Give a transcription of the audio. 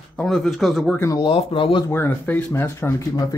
I don't know if it's because I work in the loft, but I was wearing a face mask trying to keep my face.